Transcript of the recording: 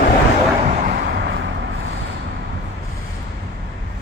(no speech)